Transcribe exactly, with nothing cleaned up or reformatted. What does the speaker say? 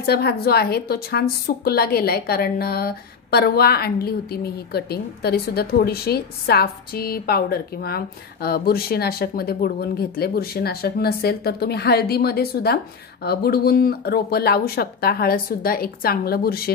भाग जो आहे तो छान सुकला गेलाय, कारण परवा आणली होती मी ही कटिंग, तरी सुद्धा थोडीशी साफची पावडर किंवा बुरशीनाशकमध्ये बुडवून घेतले. बुरशीनाशक नसेल तर तुम्ही हळदीमध्ये सुद्धा बुडवून रोपं लावू शकता. हळद सुद्धा एक चांगलं बुरशी.